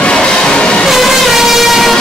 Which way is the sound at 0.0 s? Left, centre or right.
Left.